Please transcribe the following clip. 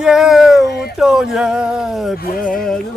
Nie utonie biedna.